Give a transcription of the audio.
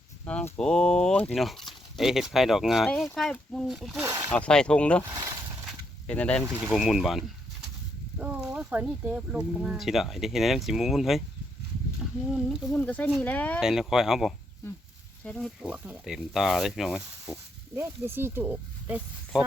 อ้าวโอ้ยพี่น้องเอ้ยเห็ดไข่ดอกงา ไปให้ค่ายมุนอุปุ เอาใส่ธงเด้อเป็นอะไรมันสิบ่มุนบาน โอ้ยข่อยนี่เตะลบมา สิได้เด้เห็นอะไรมันสิบ่มุนเฮ้ย มุนนี่ก็มุนก็ใส่นี่แหละ ใส่แล้วค่อยเอาบ่ ใส่ต้องเห็ดปวกนี่แหละ เต็มตาเลยพี่น้องเอ้ยโอ้ เด็กได้สี่จุได้